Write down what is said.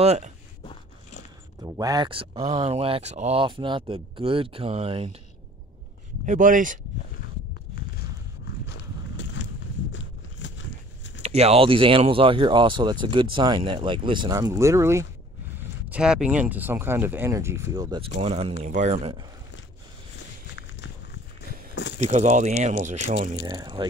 What? The wax on, wax off, not the good kind. Hey, buddies. Yeah, all these animals out here also, that's a good sign that, like, listen, I'm literally tapping into some kind of energy field that's going on in the environment. Because all the animals are showing me that.